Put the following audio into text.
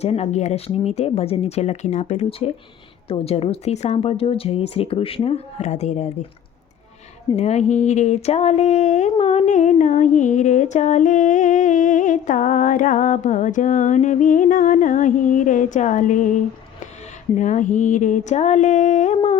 ભજન અગિયારસ નિમિત્તે ભજન નીચે લખીને આપેલું છે, તો જરૂરથી સાંભળજો. જય શ્રી કૃષ્ણ, રાધે રાધે. નહીં રે ચાલે મને, નહીં રે ચાલે, તારા ભજન વિના નહીં રે ચાલે. નહીં રે ચાલે.